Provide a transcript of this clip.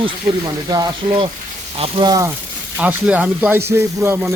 Huge পরিমাণ। এটা আসলে আপনারা আসলে, আমি তো আইসে পুরো মানে।